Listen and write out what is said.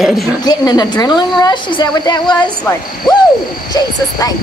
Getting an adrenaline rush? Is that what that was? Like, woo! Jesus, thank